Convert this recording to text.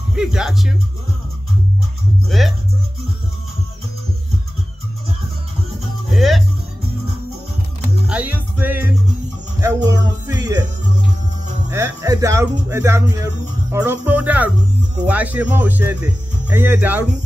We got you. Eh? Eh? Are you saying ẹ wo orun sí ẹ? Ẹ dàrú, ẹ dànù yẹn rú. Ọ̀rọ̀ pé ó dàrú kò wá ṣe mọ́, ò ṣẹlẹ̀. Ẹ̀yin ẹ dàrú.